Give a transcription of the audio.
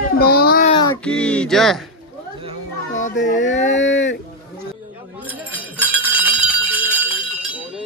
बाबा की जय। राधे।